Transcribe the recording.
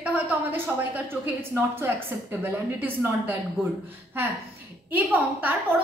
হয়তো আমাদের সবাইকার চোখে it's not so acceptable and it is not that good. হ্যাঁ, এবং তারপর।